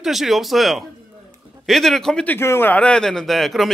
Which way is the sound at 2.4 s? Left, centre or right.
Left.